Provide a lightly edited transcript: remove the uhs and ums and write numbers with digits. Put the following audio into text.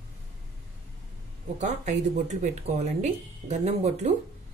ఒక 5 బొట్లు పెట్టుకోవాలండి. గంధం బొట్లు.